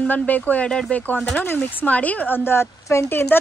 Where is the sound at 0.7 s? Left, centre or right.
Centre.